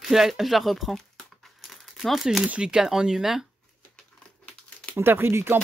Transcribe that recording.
Je la reprends. Non, c'est juste Lucas en humain. On t'a pris Lucas.